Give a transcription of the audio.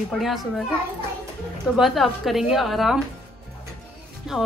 पड़ी सुबह से, तो बस अब करेंगे आराम।